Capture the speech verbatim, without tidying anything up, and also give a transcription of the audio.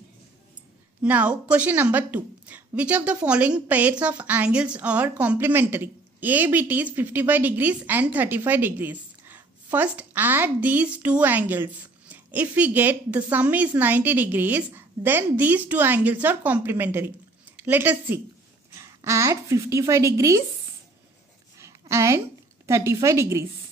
Now question number two. Which of the following pairs of angles are complementary? A B T is fifty-five degrees and thirty-five degrees. First add these two angles. If we get the sum is ninety degrees, then these two angles are complementary. Let us see. Add fifty-five degrees and thirty-five degrees.